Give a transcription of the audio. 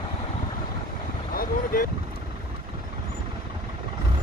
Abi onu.